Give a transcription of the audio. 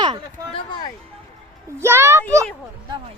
Давай. Я Ігор, давай.